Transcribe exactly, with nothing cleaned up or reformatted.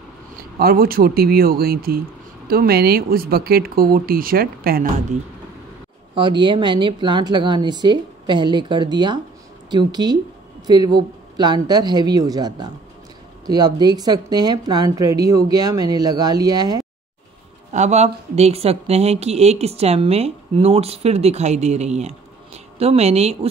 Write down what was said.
और वो छोटी भी हो गई थी। तो मैंने उस बकेट को वो टी शर्ट पहना दी और यह मैंने प्लांट लगाने से पहले कर दिया क्योंकि फिर वो प्लांटर हैवी हो जाता। तो ये आप देख सकते हैं प्लांट रेडी हो गया, मैंने लगा लिया है। अब आप देख सकते हैं कि एक स्टेम में नोट्स फिर दिखाई दे रही हैं। तो मैंने उस